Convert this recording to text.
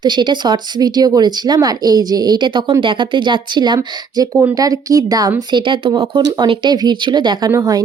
তো সেটা shorts video করেছিলাম। আর এই যে এইটা তখন দেখাতে যাচ্ছিলাম যে কোনটার কি দাম, সেটা তখন অনেকটাই ভিড় ছিল, দেখানো হয়নি।